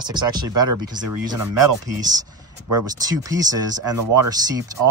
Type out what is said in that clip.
It's actually better because they were using a metal piece where it was two pieces and the water seeped all.